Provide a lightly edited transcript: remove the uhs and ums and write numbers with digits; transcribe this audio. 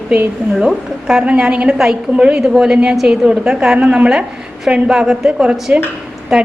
ചെയ്യുന്നുള്ളൂ. കാരണം ഞാനിങ്ങനെ തയ്ക്കുമ്പോഴും ഇതുപോലെ ഞാൻ ചെയ്ത് കൊടുക്കുക. കാരണം നമ്മളെ ഫ്രണ്ട് ഭാഗത്ത് കുറച്ച് തടി.